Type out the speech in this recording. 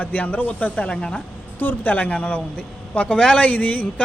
మధ్యాంధ్ర, ఉత్తర తెలంగాణ, తూర్పు తెలంగాణలో ఉంది. ఒకవేళ ఇది ఇంకా